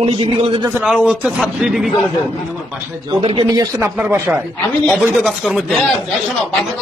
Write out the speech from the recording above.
উনি ডিগ্রি কলেজে আছেন আর ও হচ্ছে ছাত্রী ডিগ্রি কলেজে। ওদেরকে নিয়ে এসছেন আপনার বাসায় অবৈধ কাজকর্মের জন্য।